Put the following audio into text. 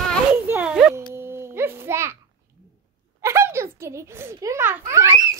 You're fat. I'm just kidding. You're not fat.